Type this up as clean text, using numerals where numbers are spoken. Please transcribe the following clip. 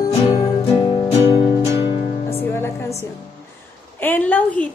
Así va la canción. En la hojita.